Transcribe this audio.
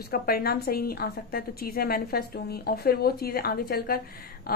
उसका परिणाम सही नहीं आ सकता है, तो चीज़ें मैनिफेस्ट होंगी और फिर वो चीज़ें आगे चलकर।